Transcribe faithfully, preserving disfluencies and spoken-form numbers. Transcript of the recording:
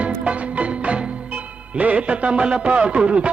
లేత తమలపాకు.